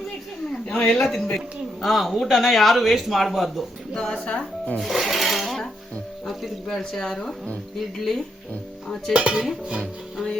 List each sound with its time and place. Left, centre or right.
0.5 s a sound: centre
0.9 s speech: centre
3.9 s speech: centre
4.8 s speech: centre
9.1 s dishes: centre
9.6 s speech: centre